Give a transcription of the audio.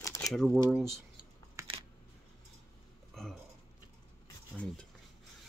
Cheddar Whirls. Oh, I need to.